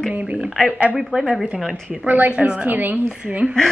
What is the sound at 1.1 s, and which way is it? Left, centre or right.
Speech, centre.